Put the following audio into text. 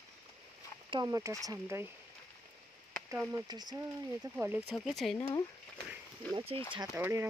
टमाटर छ हाम्रो, टमाटर छ। यो त फलेको छ कि छैन हो। म चाहिँ छाता ओढेर।